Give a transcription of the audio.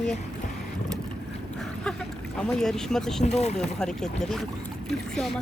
Ye. Ama yarışma dışında oluyor bu hareketleri. Hiçbir şey olmaz.